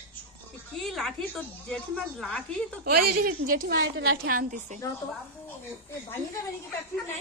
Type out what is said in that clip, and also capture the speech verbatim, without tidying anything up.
কি লাঠি তো জেঠিমার লাঠি তো। ওই যে জেঠিমা একটা লাঠি আনতেছে। দাও তো। এ ভাঙিয়ে যাবে নাকি তা ঠিক নাই।